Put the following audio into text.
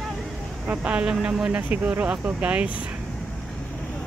Papaalam na muna siguro ako, guys.